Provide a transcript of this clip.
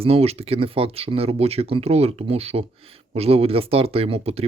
Знову ж таки, не факт, що не робочий контролер, тому що, можливо, для старту йому потрібно.